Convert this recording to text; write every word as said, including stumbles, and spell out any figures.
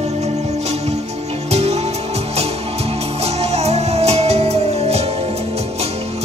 (no speech)